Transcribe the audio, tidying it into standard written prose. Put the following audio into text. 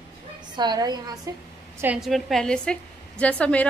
सारा यहाँ से चेंजमेंट पहले से जैसा मेरा।